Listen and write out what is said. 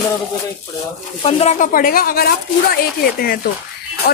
15 रुपये का एक पड़ेगा। 15 का पड़ेगा अगर आप पूरा एक लेते हैं तो। और।